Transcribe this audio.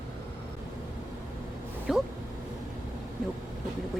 Nope. Nope. Nope. Nope.